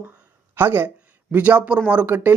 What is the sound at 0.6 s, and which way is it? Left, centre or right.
A man's voice, right.